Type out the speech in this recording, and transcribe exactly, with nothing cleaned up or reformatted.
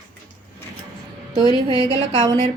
তৈরি হয়ে গেল কাউনের।